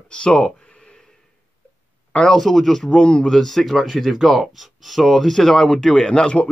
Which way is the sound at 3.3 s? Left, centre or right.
Centre.